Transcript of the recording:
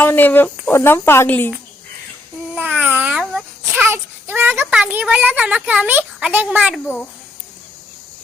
নেবে, ওর নাম পাগলি। না, তুমি আমাকে পাগলি বললে তোমাকে আমি অনেক মারবো।